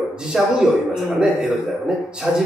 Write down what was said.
寺社奉行言いましたからね、江戸時代はね。社寺。